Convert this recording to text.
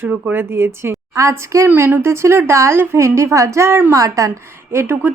শুরু করে দিয়েছি। আজকের মেনুতে ছিল ডাল, ভেন্ডি ভাজা আর মাটন। এটুকু।